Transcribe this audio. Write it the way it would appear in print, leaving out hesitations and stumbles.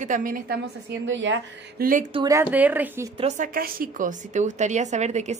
Que también estamos haciendo ya lectura de registros akáshicos. Si te gustaría saber de qué